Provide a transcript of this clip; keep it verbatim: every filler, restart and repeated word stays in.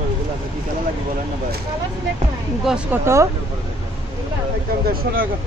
গছ কত? একদম দেড়শো টাকা।